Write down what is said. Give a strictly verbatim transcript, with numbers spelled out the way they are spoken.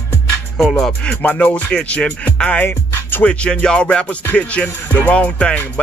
Hold up. My nose itching. I ain't twitching. Y'all rappers pitching the wrong thing. But